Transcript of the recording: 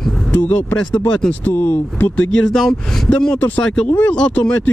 to go press the buttons to put the gears down, the motorcycle will automatically